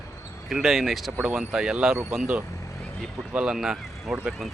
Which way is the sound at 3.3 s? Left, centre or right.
Centre.